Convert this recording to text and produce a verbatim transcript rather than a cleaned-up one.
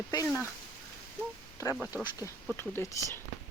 Пильна, ну, треба трошки потрудитися.